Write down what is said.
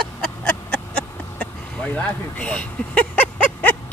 What are you laughing for?